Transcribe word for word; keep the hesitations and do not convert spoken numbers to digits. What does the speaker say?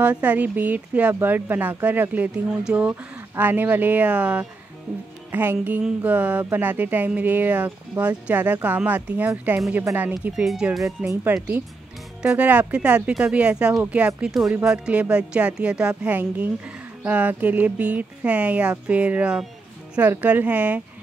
बहुत सारी बीड्स या बर्ड बनाकर रख लेती हूँ जो आने वाले हैंगिंग बनाते टाइम मेरे बहुत ज़्यादा काम आती हैं। उस टाइम मुझे बनाने की फिर ज़रूरत नहीं पड़ती। तो अगर आपके साथ भी कभी ऐसा हो कि आपकी थोड़ी बहुत क्ले बच जाती है तो आप हैंगिंग के लिए बीड्स हैं या फिर सर्कल हैं।